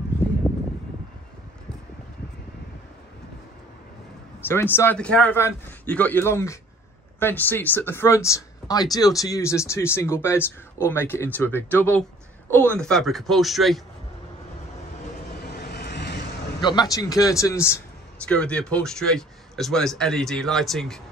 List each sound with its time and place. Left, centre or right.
4.5 s speech: centre
15.4 s vehicle: left
16.9 s a man's voice: centre